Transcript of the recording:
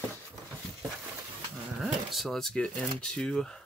Alright, so let's get into